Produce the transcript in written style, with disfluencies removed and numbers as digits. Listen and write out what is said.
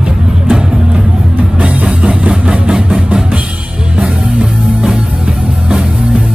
(no speech)